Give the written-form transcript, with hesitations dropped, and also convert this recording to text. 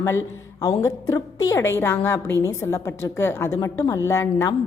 அவங்க திருப்தி அடைகிறாங்க அப்படின்னே சொல்லப்பட்டிருக்கு. அது மட்டும் அல்ல, நம்